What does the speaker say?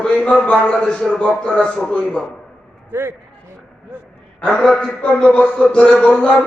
ইমাম, বাংলাদেশের বক্তারা ছোট ইমাম। আমরা 53 বছর ধরে বললাম।